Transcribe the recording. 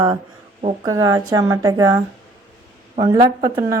ఉక్కగా చెమటగా ఉండలేకపోతున్నాం.